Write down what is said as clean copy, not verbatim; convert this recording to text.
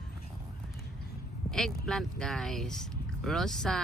Eggplant guys. Rosa.